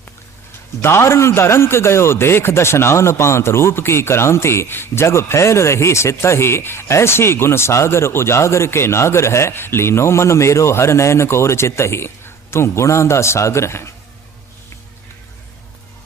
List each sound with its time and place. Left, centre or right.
0.8 s a man's voice: left